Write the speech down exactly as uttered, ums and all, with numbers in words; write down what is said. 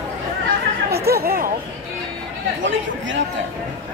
What the hell? What did you get up there?